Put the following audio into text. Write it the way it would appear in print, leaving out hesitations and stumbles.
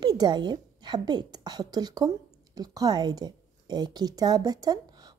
بداية حبيت أحط لكم القاعدة كتابة.